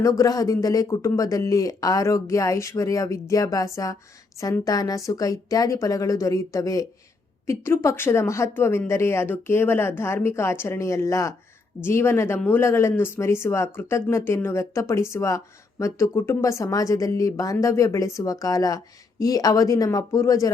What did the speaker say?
ಅನುಗ್ರಹದಿಂದಲೇ ಕುಟುಂಬದಲ್ಲಿ ಆರೋಗ್ಯ, ಐಶ್ವರ್ಯ, ವಿದ್ಯಾಭ್ಯಾಸ, ಸಂತಾನ ಸುಖ ಇತ್ಯಾದಿ ಫಲಗಳು ದೊರೆಯುತ್ತವೆ. ಪಿತೃಪಕ್ಷದ ಮಹತ್ವವೆಂದರೆ ಅದು ಕೇವಲ ಧಾರ್ಮಿಕ ಆಚರಣೆಯಲ್ಲ, ಜೀವನದ ಮೂಲಗಳನ್ನು ಸ್ಮರಿಸುವ, ಕೃತಜ್ಞತೆಯನ್ನು ವ್ಯಕ್ತಪಡಿಸುವ ಮತ್ತು ಕುಟುಂಬ ಸಮಾಜದಲ್ಲಿ ಬಾಂಧವ್ಯ ಬೆಳೆಸುವ ಕಾಲ. ಈ ಅವಧಿ ನಮ್ಮ ಪೂರ್ವಜರ.